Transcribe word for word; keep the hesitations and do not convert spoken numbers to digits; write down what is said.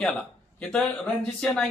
केला. इथं रणजित सिंह नाईक.